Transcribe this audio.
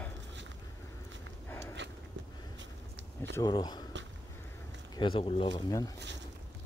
이쪽으로 계속 올라가면.